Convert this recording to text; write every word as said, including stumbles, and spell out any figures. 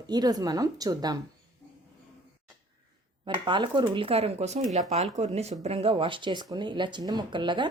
ఈరోజు మనం చూద్దాం. మరి పాలకూర ఉల్లికారం కోసం ఇలా పాలకూరని శుభ్రంగా వాష్ చేసుకుని ఇలా చిన్న ముక్కల్లాగా.